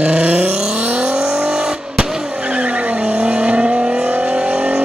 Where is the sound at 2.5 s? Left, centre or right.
Right.